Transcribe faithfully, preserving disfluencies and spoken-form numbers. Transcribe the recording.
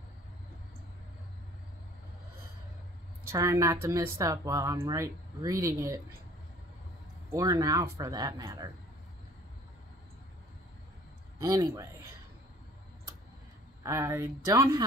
Trying not to mess up while I'm right reading it, or now for that matter. Anyway, I don't have